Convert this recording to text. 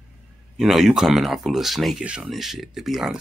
You know, you coming off a little snakish on this shit, to be honest.